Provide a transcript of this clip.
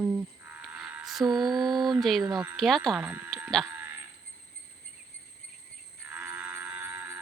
Zoom ചെയ്ത് നോക്കിയാൽ കാണാൻ പറ്റും. ദാ.